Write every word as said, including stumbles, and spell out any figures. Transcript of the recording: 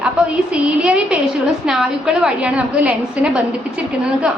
അപ്പോൾ ഈ സീലിയറി പേശികളും സ്നായുക്കൾ വഴിയാണ് നമുക്ക് ലെൻസിനെ ബന്ധിപ്പിച്ചിരിക്കുന്നത്. നിങ്ങൾക്ക്.